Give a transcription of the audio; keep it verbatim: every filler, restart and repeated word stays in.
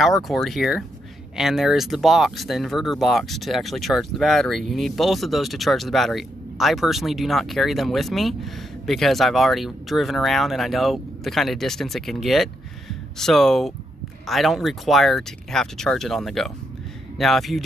Power cord here, and there is the box, the inverter box, to actually charge the battery. You need both of those to charge the battery. I personally do not carry them with me because I've already driven around and I know the kind of distance it can get. So I don't require to have to charge it on the go. Now, if you